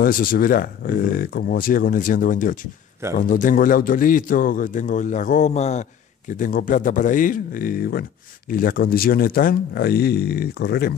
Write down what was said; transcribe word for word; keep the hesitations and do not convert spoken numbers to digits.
Eso se verá, eh, como hacía con el ciento veintiocho. Claro. Cuando tengo el auto listo, que tengo la goma, que tengo plata para ir, y bueno, y las condiciones están, ahí correremos.